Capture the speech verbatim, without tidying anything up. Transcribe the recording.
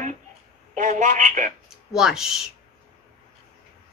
Or wash them? Wash.